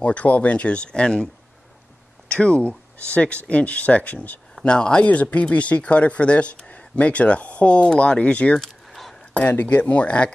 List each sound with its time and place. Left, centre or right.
0.0 s speech: left
8.6 s a sound: centre
9.3 s speech: left